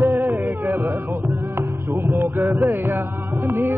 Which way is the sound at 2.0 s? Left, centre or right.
Right.